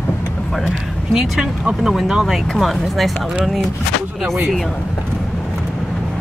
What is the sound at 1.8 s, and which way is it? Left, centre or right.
Speech, centre.